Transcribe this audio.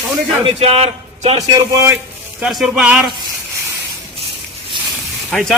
3.75, 400 रुपये, 400 रुपये आर आणि.